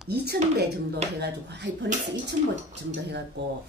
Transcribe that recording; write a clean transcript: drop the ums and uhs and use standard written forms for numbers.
2000배 정도 해가지고 하이포넥스 2000배 정도 해갖고.